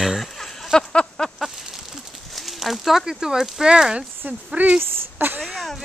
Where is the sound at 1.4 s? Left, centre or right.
Centre.